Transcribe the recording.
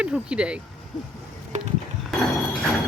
ঢুকি দেয়।